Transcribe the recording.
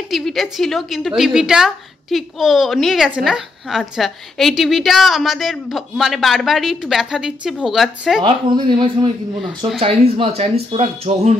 টিভিটা ছিল, কিন্তু টিভিটা ঠিক ও নিয়ে গেছে না। আচ্ছা, এই টিভিটা আমাদের মানে বারবারই একটু ব্যথা দিচ্ছে, ভোগাচ্ছে। আর কোনোদিন এমআই ফেমআই কিনবো না, সব চাইনিজ মাল, চাইনিজ প্রোডাক্ট জঘন্য।